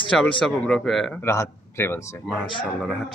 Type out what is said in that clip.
Travel से आप उम्रा पे आया? राहत ट्रेवल से। माशाअल्लाह, राहत।